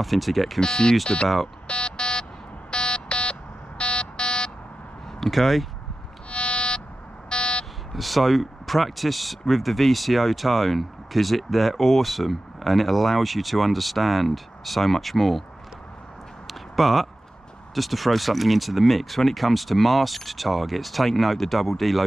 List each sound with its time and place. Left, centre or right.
0.0 s speech: centre
0.6 s speech: centre
1.0 s speech: left
1.7 s a sound: left
2.7 s buzzer: left
5.2 s speech: centre
6.3 s a sound: left
7.2 s buzzer: left
7.9 s speech: centre
16.4 s a sound: centre
17.7 s speech: centre